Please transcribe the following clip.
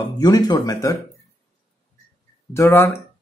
Unit load method, there are